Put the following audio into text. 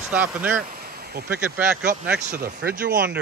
Stopping there. We'll pick it back up next to the Fridge of Wonder.